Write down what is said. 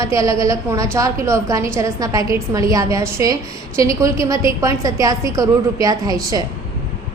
અલગ અલગ 3.75 કિલો અફઘાની ચરસના પેકેટ્સ મળી આવ્યા છે, જેની કુલ કિંમત 1.87 કરોડ રૂપિયા થાય છે.